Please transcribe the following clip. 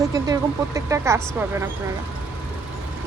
কিন্তু এরকম প্রত্যেকটা কাজ পাবেন আপনারা।